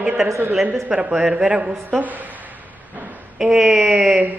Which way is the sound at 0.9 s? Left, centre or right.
Centre.